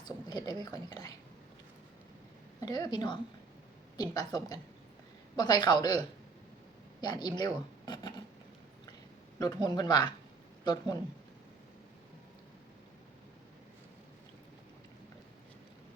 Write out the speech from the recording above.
ส้มก็เฮ็ดได้ไว้ข่อยนี่ก็ได้ มาเด้อพี่น้อง กินปลาส้มกัน บ่ใส่ข้าวเด้อ ย้านอิ่มเร็ว ลดหุ่นเพิ่นว่า ลดหุ่น